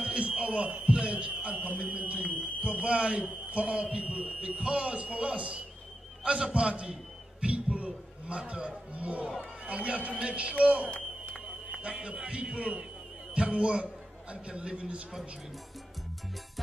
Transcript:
Is our pledge and commitment to you. Provide for our people, because for us, as a party, people matter more. And we have to make sure that the people can work and can live in this country.